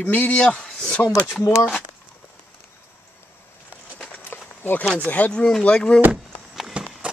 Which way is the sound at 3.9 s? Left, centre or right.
Left.